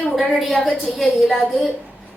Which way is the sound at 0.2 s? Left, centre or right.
Centre.